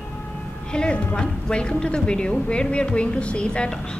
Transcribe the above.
Hello everyone, welcome to the video where we are going to see that